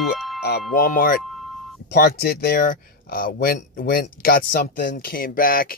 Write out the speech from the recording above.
Walmart, parked it there, went, got something, came back.